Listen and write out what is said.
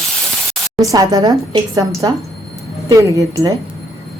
मी साधारण 1 चमचा तेल घेतलंय.